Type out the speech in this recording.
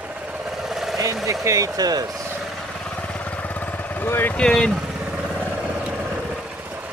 Indicators working.